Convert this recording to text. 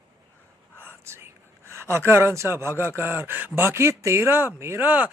हाच एक आकारांचा भागाकार, बाकी तेरा मेरा.